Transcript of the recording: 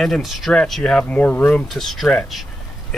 And stretch, you have more room to stretch.